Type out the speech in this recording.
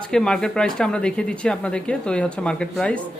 আজকে মার্কেট প্রাইসটা আমরা দেখিয়ে দিচ্ছি আপনাদেরকে। তো এই হচ্ছে মার্কেট প্রাইস।